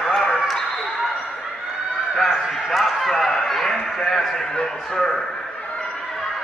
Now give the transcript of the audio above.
Roberts. Cassie topside in. Cassie will serve.